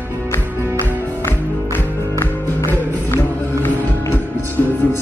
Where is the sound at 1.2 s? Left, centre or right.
Left.